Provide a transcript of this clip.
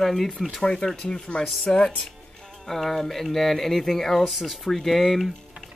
I need from 2013 for my set. And then anything else is free game.